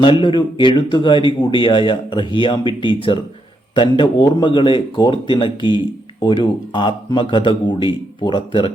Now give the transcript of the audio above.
നല്ലൊരു എഴുത്തുകാരി കൂടിയായ റഹിയാബി ടീച്ചർ തന്റെ ഓർമ്മകളെ കോർത്തിണക്കി ഒരു ആത്മകഥ കൂടി പുറത്തിറക്കി.